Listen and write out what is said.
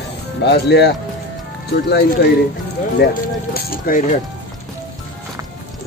બસ લે, ચોટલા ઇન કઈ રે, લે કઈ રે.